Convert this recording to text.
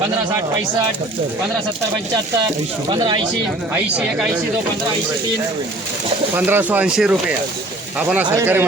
1560 65, 1570 75, 1580, 80 1 80 2, 1580 3. 1580 रुपया. आपण सरकारी.